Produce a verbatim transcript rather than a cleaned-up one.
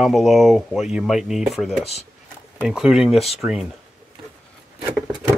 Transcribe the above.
Down below what you might need for this, including this screen.